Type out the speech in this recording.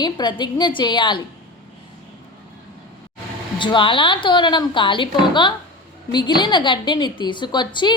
ప్రతిజ్ఞ చేయాలి. జ్వాలాతోరణం కాలిపోగా మిగిలిన గడ్డిని తీసుకొచ్చి.